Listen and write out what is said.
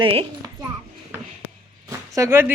सगळं.